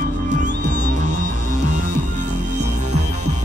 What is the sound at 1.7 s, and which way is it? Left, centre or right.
Music, right.